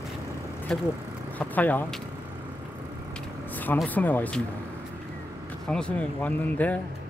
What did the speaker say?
태국 파타야 산호섬에 와 있습니다. 산호섬에 왔는데.